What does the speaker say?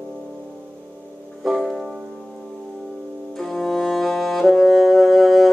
(no speech)